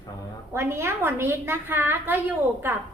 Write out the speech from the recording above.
ครับ วันนี้หมอนิดนะคะก็อยู่กับ